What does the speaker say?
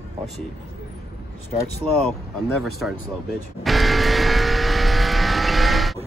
Oh shit. Start slow. I'm never starting slow, bitch.